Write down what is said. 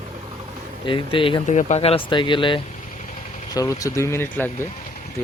এদিক দিয়ে এখান থেকে পাকা রাস্তায় গেলে সর্বোচ্চ 2 মিনিট লাগবে।